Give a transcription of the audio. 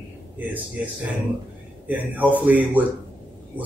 Yes, and hopefully with